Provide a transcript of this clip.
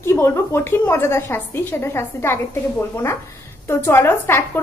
কি বলবো, কঠিন মজাদার শাস্তি, সেটা শাস্তিটা আগের থেকে বলবো না। তো চলো স্টার্ট।